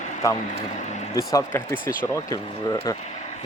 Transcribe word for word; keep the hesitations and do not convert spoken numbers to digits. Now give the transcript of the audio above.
Там в десятках тисяч років.